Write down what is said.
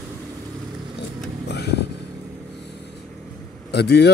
هذه.